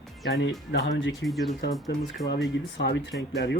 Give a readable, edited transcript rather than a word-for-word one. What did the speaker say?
Yani daha önceki videoda tanıttığımız klavye gibi sabit renkler yok.